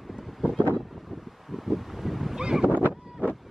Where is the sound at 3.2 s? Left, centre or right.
Right.